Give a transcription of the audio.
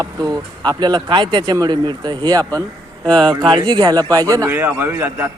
लाभतो, आपल्याला काय त्याच्यामुळे मिळतं, हे आपण काळजी घ्यायला पाहिजे ना. वेळेअभावी.